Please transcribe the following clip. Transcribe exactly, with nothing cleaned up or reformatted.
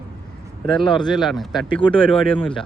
ഇവിടെ എല്ലാം ഒറിജിനലാണ്, തട്ടിക്കൂട്ട് പരിപാടിയൊന്നുമില്ല.